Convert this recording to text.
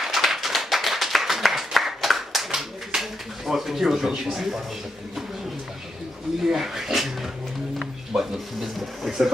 Вот такие вот. Бать, ну ти без Так це.